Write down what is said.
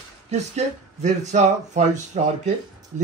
किसके? विरसा 5 स्टार के।